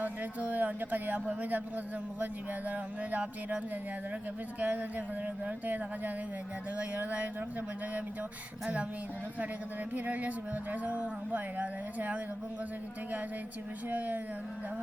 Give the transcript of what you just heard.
그들의 소유에 언제까지야? 벌을 잡은 것은 무거운 짐이야. 너를 없는 자같이 일어나느냐? 너를 괴롭히게 하는 그들은 너를 통해 나가지 않으겠냐? 내가 일어나여 도락자 멀쩡해 민족 남이 이들의 칼이 그들의 피를 흘렸으며 그들의 성을 강포하리라. 내가 재앙의 높은 곳을 기대게 하여 집을 쉬게 하는.